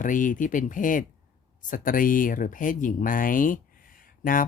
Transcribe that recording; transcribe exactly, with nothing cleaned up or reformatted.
รีที่เป็นเพศ สตรีหรือเพศหญิงไหม นะ